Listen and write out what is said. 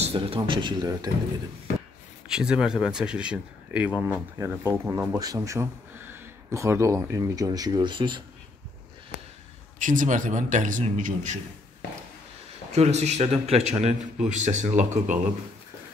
Sizlərə tam şəkildə təqdim edim. İkinci mərtəbənin çəkilişin eyvandan, yəni balkondan başlamışam. Yuxarıda olan ümumi görünüşü görürsünüz. İkinci mərtəbənin dəhlizin ümumi görünüşüdür. Görüləsi işlərdən pilləkənin bu hissəsinin lakı qalıb.